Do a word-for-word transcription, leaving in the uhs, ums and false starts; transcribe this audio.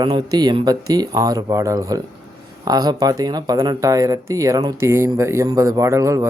இரநூத்தி எண்பத்தி ஆறு பாடல்கள். ஆக பார்த்தீங்கன்னா பதினெட்டாயிரத்தி இரநூத்தி எண்ப எண்பது பாடல்கள்.